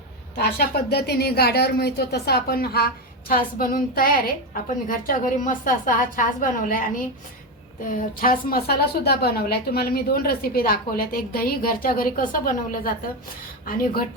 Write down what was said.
तर अशा पद्धतीने गाड्यावर मिळतो तसा आपण हा छास बनवून तयार आहे. आपण घरच्या घरी मस्त असा हा छास बनवला आहे आणि छास मसालासुद्धा बनवला आहे. तुम्हाला मी दोन रेसिपी दाखवल्यात, एक दही घरच्या घरी कसं बनवलं जातं आणि घट्ट.